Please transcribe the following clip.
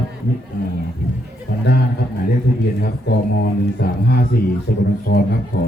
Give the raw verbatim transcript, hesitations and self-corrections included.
ฮอนด้านะครับหมายเลขทะเบียนครับกมหนึ่งสามห้าสี่สกลนครครับขอ